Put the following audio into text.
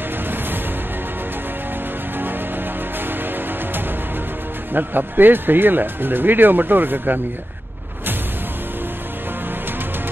நான் தப்பே செய்யலை. இந்த வீடியோ மட்டும் இருக்க காமிங்க.